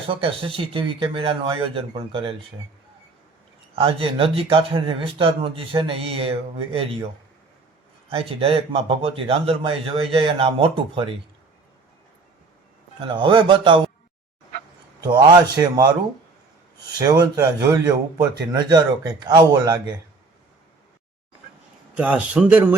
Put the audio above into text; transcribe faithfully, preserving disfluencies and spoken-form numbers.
શું કે સીસીટીવી કેમેરાનું આયોજન પણ કરેલ છે. આ જે નદી કાંઠાના વિસ્તારનો જે છે ને એ એરિયો, અહીંથી ડાયરેક્ટમાં ભગવતી રાંદલમાં જવાઈ જાય અને આ મોટું ફરી. અને હવે બતાવું તો આ છે મારું સેવંત્રા. જોઈ લ્યો, ઉપરથી નજારો કંઈક આવો લાગે. તો આ સુંદર.